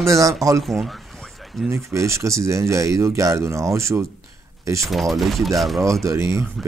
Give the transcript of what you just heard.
بزن حال کن. Nuke به عشق season جدید و گردونه هاش و عشق و حالایی که در راه داریم.